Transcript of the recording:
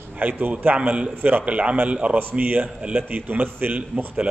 حيث تعمل فرق العمل الرسمية التي تمثل مختلف.